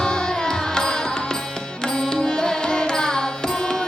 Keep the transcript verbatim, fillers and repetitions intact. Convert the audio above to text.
मोगरा.